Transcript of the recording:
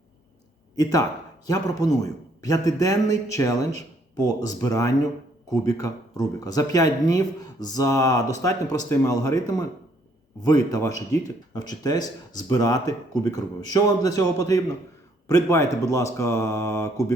І так, я пропоную п'ятиденний челендж по збиранню кубіка Рубіка. За 5 днів, за достатньо простими алгоритмами, ви та ваші діти навчитесь збирати кубик Рубіка. Що вам для цього потрібно? Придбайте, будь ласка, кубик.